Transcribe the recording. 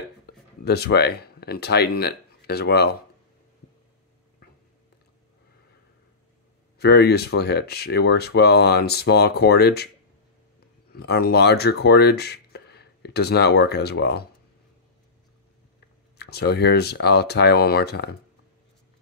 This way and tighten it as well. Very useful hitch. It works well on small cordage. On larger cordage, it does not work as well. So I'll tie it one more time.